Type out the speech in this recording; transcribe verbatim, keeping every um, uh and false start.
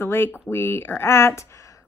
The lake we are at.